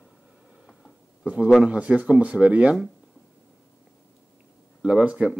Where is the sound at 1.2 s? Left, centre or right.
Centre.